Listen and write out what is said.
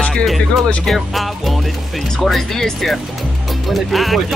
Иголочки, скорость 200. Мы на переходе.